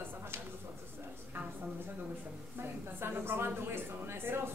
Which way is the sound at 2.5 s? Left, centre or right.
Right.